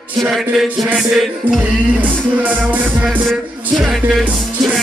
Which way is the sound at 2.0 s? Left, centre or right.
Centre.